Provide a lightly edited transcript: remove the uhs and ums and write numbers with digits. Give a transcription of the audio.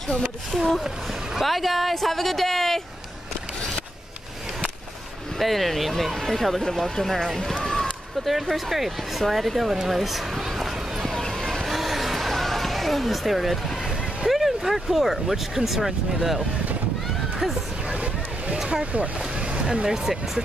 Choma to school. Bye guys, have a good day. They didn't need me. They probably could have walked on their own. But they're in first grade, so I had to go anyways. Oh, they were good. They're doing parkour, which concerns me though. Because it's parkour and they're 6.